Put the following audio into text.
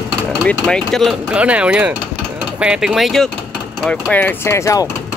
Biết máy chất lượng cỡ nào nha. Khoe tiếng máy trước rồi khoe xe sau.